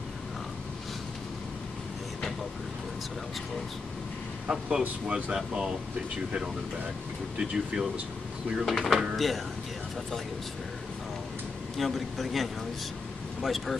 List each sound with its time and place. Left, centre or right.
4.5 s speech: centre
7.3 s speech: centre
8.6 s speech: centre
11.7 s speech: centre